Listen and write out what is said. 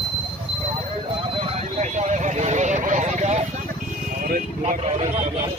Coverage पूरा coverage.